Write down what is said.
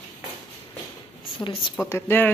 So let's put it there.